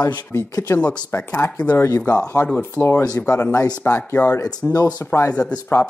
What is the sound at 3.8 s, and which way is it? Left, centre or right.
Speech, left.